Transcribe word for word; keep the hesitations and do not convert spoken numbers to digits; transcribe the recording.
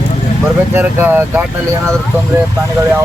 ಬರ್ಬೇಕಾದ್ರೆ ಘಾಟ್ನಲ್ಲಿ ಏನಾದರೂ ತೊಂದರೆ, ಪ್ರಾಣಿಗಳು ಯಾವ.